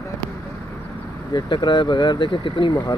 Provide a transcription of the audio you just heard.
ये टकराए बगैर देखें कितनी महारत।